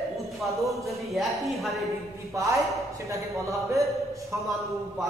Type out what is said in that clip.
উৎপাদন যদি একই হারে বৃদ্ধি পায় সেটাকে বলা হবে সমানুপাতিক।